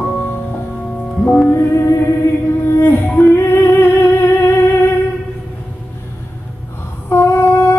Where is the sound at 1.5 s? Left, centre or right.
Left.